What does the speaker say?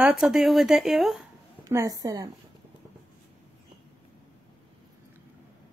تضيع ودائعه. مع السلامة.